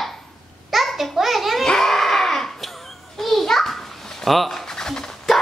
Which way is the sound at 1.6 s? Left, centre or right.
Centre.